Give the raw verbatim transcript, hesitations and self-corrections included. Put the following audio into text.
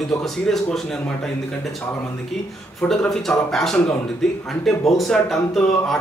ఇది ఒక serious question అనమాట. ఎందుకంటే చాలా మందికి ఫోటోగ్రఫీ చాలా ప్యాషన్గా ఉండిద్ది. అంటే బహుశా టెన్త్ ఆ.